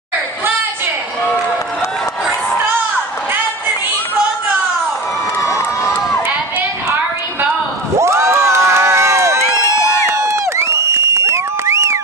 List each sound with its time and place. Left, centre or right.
8.0 s crowd: right